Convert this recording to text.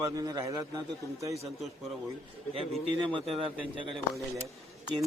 बाजूने राहिलात ना तर तुमचाही संतोष परब होईल, या भीतीने मतदार त्यांच्याकडे वळलेले आहेत.